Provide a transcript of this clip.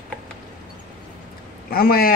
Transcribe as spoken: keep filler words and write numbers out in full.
Vamos.